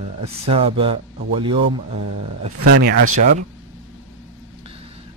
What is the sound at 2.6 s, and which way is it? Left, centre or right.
Speech, right.